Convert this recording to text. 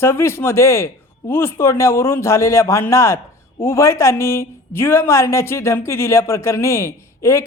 26मध्ये ऊस तोडण्यावरून झालेल्या भांडणात उभयतांनी जीवे मारण्याची धमकी दिल्याप्रकरणी एक.